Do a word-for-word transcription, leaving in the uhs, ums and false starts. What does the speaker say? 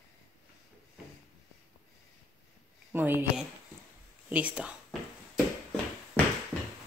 Muy bien. Listo.